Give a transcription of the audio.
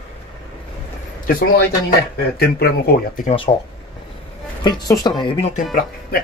で、その間にね、天ぷらの方をやっていきましょう。はい、そしたらね、エビの天ぷら。ね。